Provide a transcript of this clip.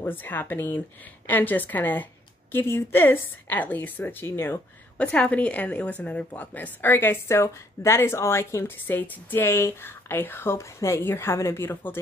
Was happening and just kind of give you this at least so that you know what's happening, and it was another Vlogmas. All right guys, so that is all I came to say today. I hope that you're having a beautiful day.